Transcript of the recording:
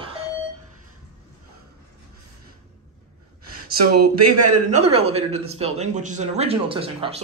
So they've added another elevator to this building, which is an original ThyssenKrupp. So